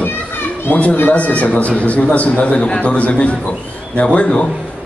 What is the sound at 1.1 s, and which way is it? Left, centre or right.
A man's voice, left.